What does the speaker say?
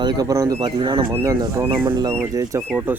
அதுக்கப்புறம் வந்து பார்த்திங்கன்னா நம்ம வந்து அந்த டோர்னமெண்ட்டில் அவங்க ஜெயித்த ஃபோட்டோஸ்.